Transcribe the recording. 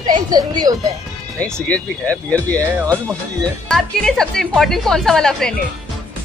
Friend जरूरी होता है? नहीं, सिगरेट भी है, बियर भी है और भी बहुत सारी चीजें हैं। आपके लिए सबसे इम्पोर्टेंट कौन सा वाला फ्रेंड है?